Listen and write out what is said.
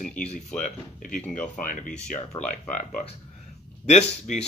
An easy flip if you can go find a VCR for like $5. This VCR.